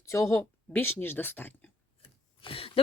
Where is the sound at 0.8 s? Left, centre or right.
Left.